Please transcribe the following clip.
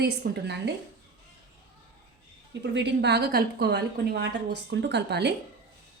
తీసుకుంటున్నా అండి. ఇప్పుడు వీటిని బాగా కలుపుకోవాలి. కొన్ని వాటర్ పోసుకుంటూ కలపాలి.